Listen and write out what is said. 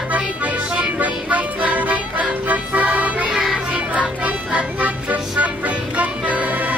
Když mlyny klapy, klapy, jsou mlynáři chlapi, chlapi, když mlyny jdou.